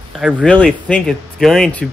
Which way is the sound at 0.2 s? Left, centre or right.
Centre.